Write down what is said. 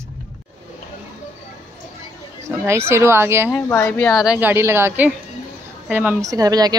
तो भाई शेरू आ गया है, भाई भी आ रहा है गाड़ी लगा के। पहले मम्मी से घर पे जाके।